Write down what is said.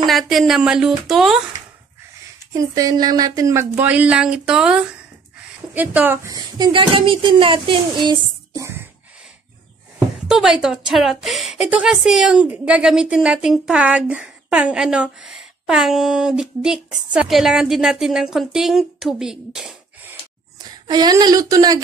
Natin na maluto. Hintayin lang natin mag-boil lang ito. Ito, yung gagamitin natin is ito ba ito? Charot. Ito kasi yung gagamitin natin pang dikdik. So, kailangan din natin ng konting tubig. Ayan, naluto na.